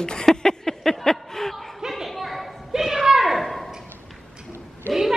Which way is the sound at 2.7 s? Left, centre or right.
Centre.